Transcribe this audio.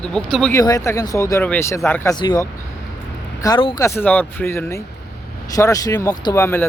ভুক্তভোগী হয়ে থাকেন সৌদি আরবে এসে, যার কাছেই হোক, কারও কাছে যাওয়ার প্রয়োজন নেই, সরাসরি মক্তব আমেলে।